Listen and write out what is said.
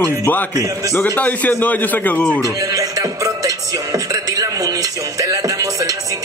He's blocking. Lo que está diciendo ellos sé que duro. Me dan protección, ready la munición, te la damos en la city.